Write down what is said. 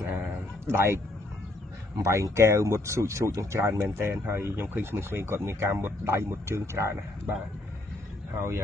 ដែកអំបែងកែវមុតស្រួចស្រួចយ៉ាងច្រើនមែនទែនហើយខ្ញុំឃើញក្មេងៗគាត់មានការមុតដៃមុតជើងច្រើនណាស់បាទហើយ។